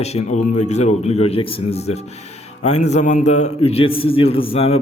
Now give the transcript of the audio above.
Her şeyin olumlu ve güzel olduğunu göreceksinizdir. Aynı zamanda ücretsiz yıldızname.